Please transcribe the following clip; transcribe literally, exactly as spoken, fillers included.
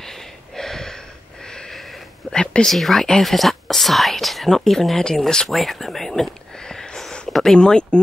But they're busy right over that side. They're not even heading this way at the moment. But they might